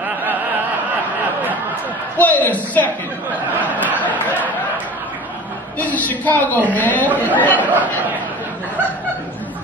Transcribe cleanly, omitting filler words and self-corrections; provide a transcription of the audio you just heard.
Wait a second. This is Chicago, man.